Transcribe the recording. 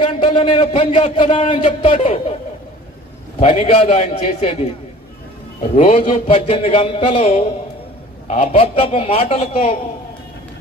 గంటలు నేను పనిచేస్తున్నానని చెప్తాడు. పని కాదు ఆయన చేసేది. రోజు 18 గంటలు అబద్ధపు మాటలతో.